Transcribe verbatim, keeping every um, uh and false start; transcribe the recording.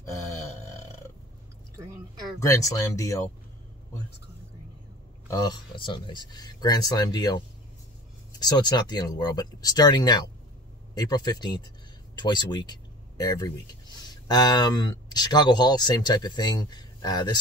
Uh, Grand, or Grand Slam Dio. What? It's called a Grand Hill. Oh, that's not nice. Grand Slam Dio. So it's not the end of the world, but starting now, April fifteenth, twice a week, every week. Um, Chicago Hall, same type of thing. Uh, this